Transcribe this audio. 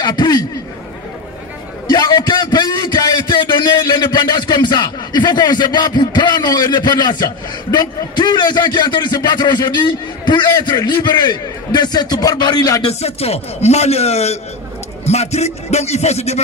A pris. Il n'y a aucun pays qui a été donné l'indépendance comme ça. Il faut qu'on se batte pour prendre notre indépendance. Donc, tous les gens qui sont en train de se battre aujourd'hui pour être libérés de cette barbarie-là, de cette mal matrice, donc il faut se débarrasser.